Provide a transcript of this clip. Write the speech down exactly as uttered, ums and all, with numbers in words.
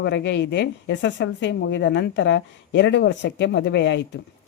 ವರೆಗೆ ಇದೆ. S S L C ಮುಗಿದ ನಂತರ ಎರಡು ವರ್ಷಕ್ಕೆ ಮದುವೆಯಾಯಿತು.